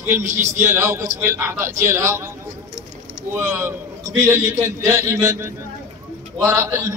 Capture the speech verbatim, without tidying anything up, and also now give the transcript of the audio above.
المجلس ديالها وكتبغي الأعضاء ديالها، والقبيله اللي كانت دائما وراء.